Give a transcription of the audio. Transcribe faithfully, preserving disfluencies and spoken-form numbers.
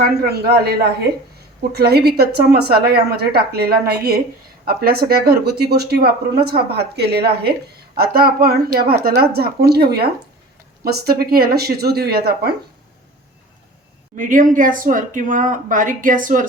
छान रंग आलेला आहे. कुठलाही विकतचा मसाला यामध्ये टाकलेला नाही आहे. आपल्या सगळ्या घरगुती गोष्टी वापरूनच हा भात केलेला आहे. आता आपण या भाताला झाकून ठेवूया. मस्तपैकी याला शिजू देऊयात आपण. मीडियम गॅसवर किंवा बारीक गॅसवर.